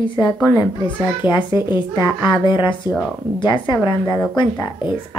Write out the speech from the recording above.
Con la empresa que hace esta aberración. Ya se habrán dado cuenta, es